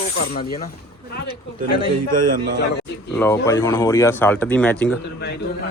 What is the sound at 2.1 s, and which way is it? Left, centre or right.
Speech, right.